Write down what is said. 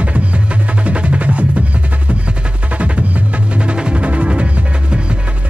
(no speech)